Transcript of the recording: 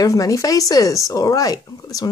Of many faces. All right, I've got this one.